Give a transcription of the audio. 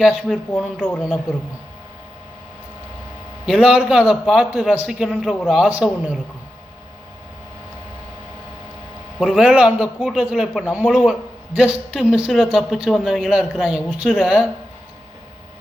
காஷ்மீர் போகணுன்ற ஒரு நினப்பு இருக்கும். எல்லாருக்கும் அதை பார்த்து ரசிக்கணுன்ற ஒரு ஆசை ஒன்று இருக்கும். ஒருவேளை அந்த கூட்டத்தில் இப்போ நம்மளும் ஜஸ்ட்டு மிஸ்ஸில் தப்பிச்சு வந்தவங்களாம் இருக்கிறாங்க. உசுரை.